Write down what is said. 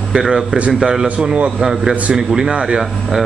Per presentare la sua nuova creazione culinaria.